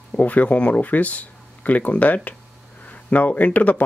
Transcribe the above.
of your home or office. Click on that. Now enter the